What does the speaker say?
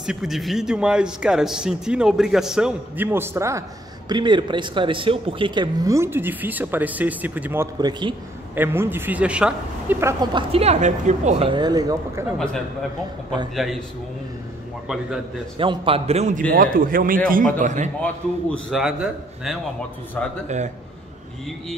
Tipo de vídeo, mas, cara, senti na obrigação de mostrar, primeiro, para esclarecer o porquê que é muito difícil aparecer esse tipo de moto por aqui, é muito difícil de achar, e para compartilhar, né? Porque, porra, é legal pra caramba. Não, mas é bom compartilhar isso, uma qualidade dessa. É um padrão de moto realmente ímpar, um padrão né? De moto usada, né? Uma moto usada. É. E